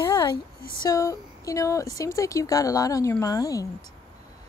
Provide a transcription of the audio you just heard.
Yeah, so, it seems like you've got a lot on your mind.